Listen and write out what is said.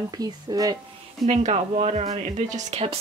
Piece of it and then got water on it and it just kept